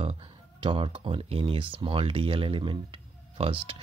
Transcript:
Torque on any small dl element first.